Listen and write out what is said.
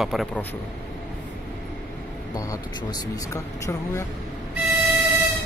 Перепрошую. Багато чогось війська чергує.